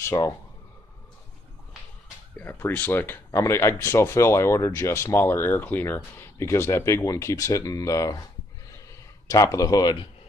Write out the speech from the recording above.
So, yeah, pretty slick. So Phil, I ordered you a smaller air cleaner because that big one keeps hitting the top of the hood.